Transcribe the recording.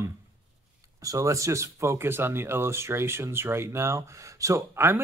So let's just focus on the illustrations right now. So I'm